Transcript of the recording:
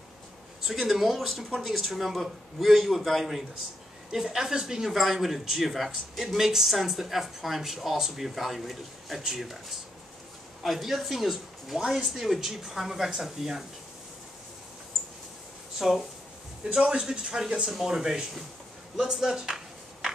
So again, the most important thing is to remember where you're evaluating this. If f is being evaluated at g of x, it makes sense that f prime should also be evaluated at g of x. The other thing is, why is there a g prime of x at the end? So it's always good to try to get some motivation. Let's let